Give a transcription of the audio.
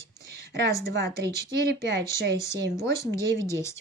Раз, два, три, четыре, пять, шесть, семь, восемь, девять, 10.